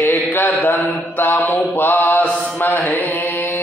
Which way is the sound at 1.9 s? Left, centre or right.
Left.